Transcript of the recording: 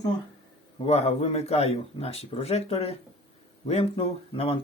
Увага, вимикаю наші прожектори. Вимкнув.